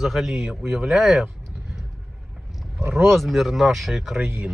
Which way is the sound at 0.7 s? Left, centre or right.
Centre.